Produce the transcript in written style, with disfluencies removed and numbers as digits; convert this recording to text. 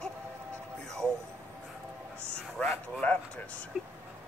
Behold, Scratlantis.